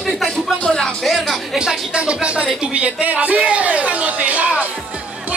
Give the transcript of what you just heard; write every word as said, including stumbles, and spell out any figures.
Te está chupando la verga, está quitando plata de tu billetera. ¡Sí! Pero esa no te da.